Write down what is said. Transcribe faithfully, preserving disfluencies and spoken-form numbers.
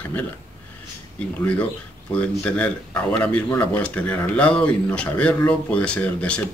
Gemela. Incluido, pueden tener, ahora mismo la puedes tener al lado y no saberlo, puede ser de